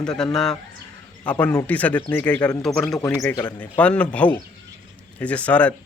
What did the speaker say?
त्यांना आपण नोटिसा देत नाही, काही करत नाही, तोपर्यंत कोणी काही करत नाही. पण भाऊ, हे जे सर आहेत.